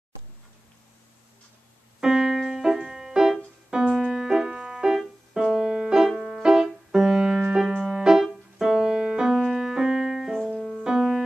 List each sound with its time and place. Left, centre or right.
2.0 s music: centre
10.5 s music: centre
10.8 s music: centre